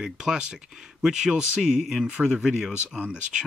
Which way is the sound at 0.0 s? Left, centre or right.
Centre.